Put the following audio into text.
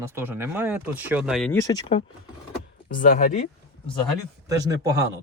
У нас теж немає. Тут ще одна є нішечка. Взагалі теж непогано.